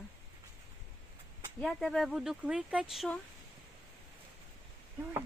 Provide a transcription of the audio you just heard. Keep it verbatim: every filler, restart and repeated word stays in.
Я тебе буду кликати, що? Ой.